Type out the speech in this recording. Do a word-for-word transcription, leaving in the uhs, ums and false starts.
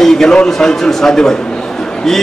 ಈ ಗೆಲುವನ್ನು ಸಾಧಿಸಲು ಸಾಧ್ಯವಾಯಿತು. ಈ.